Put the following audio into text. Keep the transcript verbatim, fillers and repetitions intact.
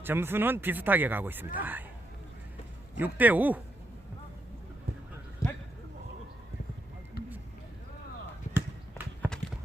점수는 비슷하게 가고 있습니다. 육 대 오.